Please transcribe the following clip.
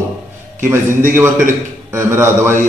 कि मैं ज़िंदगी भर के लिए मेरा दवाई।